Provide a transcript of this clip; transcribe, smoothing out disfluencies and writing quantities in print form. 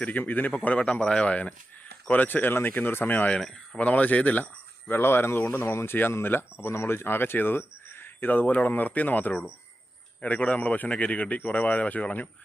ശരിക്കും ഇതിനിപ്പോൾ കൊല വെട്ടാൻ പ്രായമായേനെ, കൊലച്ച് എല്ലാം നിൽക്കുന്നൊരു സമയമായേനെ. അപ്പോൾ നമ്മളത് ചെയ്തില്ല, വെള്ളമായിരുന്നതുകൊണ്ട് നമ്മളൊന്നും ചെയ്യാൻ നിന്നില്ല. അപ്പോൾ നമ്മൾ ആകെ ചെയ്തത് ഇത് അതുപോലെ അവിടെ നിർത്തിയെന്ന് മാത്രമേ ഉള്ളൂ. ഇടയ്ക്കൂടെ നമ്മൾ പശുവിനെ കയറ്റി കെട്ടി കുറേ വാഴ പശു കളഞ്ഞു.